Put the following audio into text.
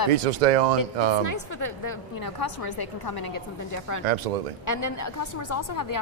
Pizza will stay on. It's nice for the customers. They can come in and get something different. Absolutely. And then customers also have the